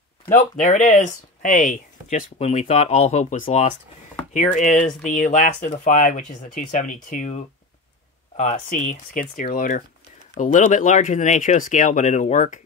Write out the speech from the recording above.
Nope, there it is. Hey, just when we thought all hope was lost. Here is the last of the five, which is the 272 C skid steer loader. A little bit larger than HO scale, but it'll work.